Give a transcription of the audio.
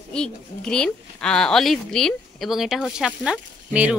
Green, olive green, এবং এটা হচ্ছে আপনার মেরুন।